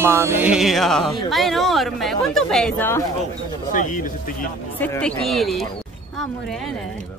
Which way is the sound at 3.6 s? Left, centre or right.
Left.